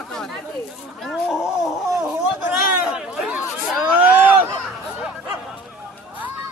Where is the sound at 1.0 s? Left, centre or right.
Centre.